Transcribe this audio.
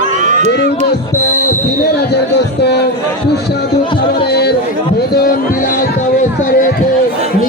গরুর গোস্ত, চীনের হাঁসের গোস্ত, সুস্বাদু খাবারের ভোজন বিলাস ব্যবস্থা রয়েছে।